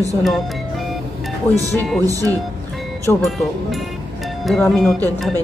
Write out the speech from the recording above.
その美味しい美味しいチョボとレバミノ天食べ。